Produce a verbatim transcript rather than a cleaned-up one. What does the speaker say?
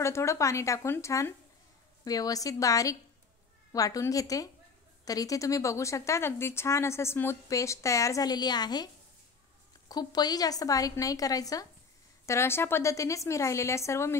थोडं थोडं पाणी टाकून छान व्यवस्थित बारीक वाटून घेते. तर इथे तुम्ही बघू शकता अगदी छान असं स्मूथ पेस्ट तयार झालेली आहे. खूपही जास्त बारीक नाही करायचं. तर अशा पद्धतीनेच मी राहिलेल्या सर्व.